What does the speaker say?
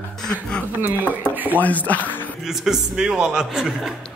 Dat vind ik mooi. Wat is dat? Die is een sneeuwbal aan het doen.